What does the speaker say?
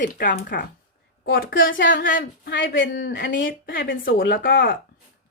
10 กรัมค่ะ กดเครื่องชั่งให้เป็นอันนี้ให้เป็นศูนย์แล้วก็